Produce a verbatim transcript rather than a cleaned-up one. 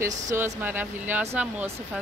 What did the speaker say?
Pessoas maravilhosas, a moça fazendo.